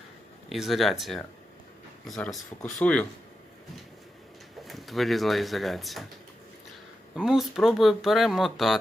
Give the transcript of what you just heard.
Ізоляція. Зараз фокусую. От вилізла ізоляція. Тому спробую перемотати.